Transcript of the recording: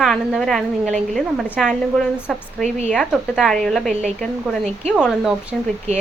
കാണുന്നവരാണ് നിങ്ങളെങ്കിൽ നമ്മുടെ ചാനലും കൂടെ ഒന്ന് സബ്സ്ക്രൈബ് ചെയ്യുക. തൊട്ട് താഴെയുള്ള ബെല്ലൈക്കൺ കൂടെ ഞെക്കി ഓൾ എന്ന ഓപ്ഷൻ ക്ലിക്ക് ചെയ്യുക.